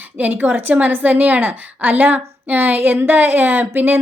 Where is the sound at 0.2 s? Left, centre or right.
Right.